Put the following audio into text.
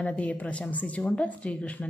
വനതയെ പ്രശംസിച്ചുകൊണ്ട് Sreekrishnan.